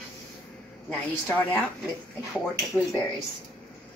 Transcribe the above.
Now you start out with a quart of blueberries.